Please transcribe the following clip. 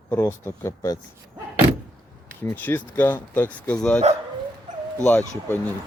Просто капець. Хімчистка, так сказать, плаче по ній.